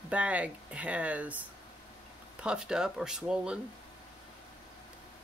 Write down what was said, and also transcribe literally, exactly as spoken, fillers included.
bag has puffed up or swollen.